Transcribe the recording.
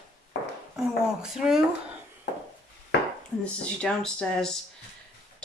I walk through, and this is your downstairs.